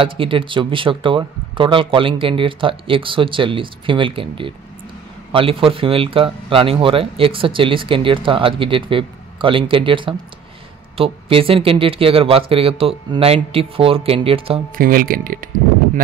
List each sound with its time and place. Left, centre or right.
0.0 s speech: right
14.8 s speech: right